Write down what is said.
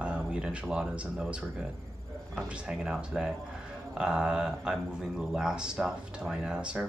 We had enchiladas and those were good. I'm just hanging out today. I'm moving the last stuff to my NAS server.